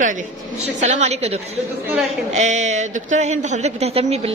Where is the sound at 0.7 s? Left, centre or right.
Right.